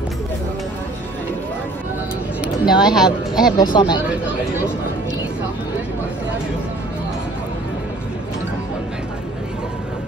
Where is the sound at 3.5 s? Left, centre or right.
Centre.